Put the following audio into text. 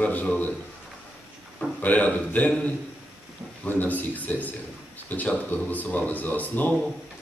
Затверджували порядок денний. Ми на всіх сесіях спочатку голосували за основу.